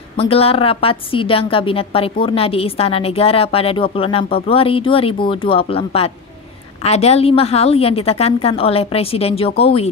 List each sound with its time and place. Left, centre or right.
0.2 s a woman's voice: left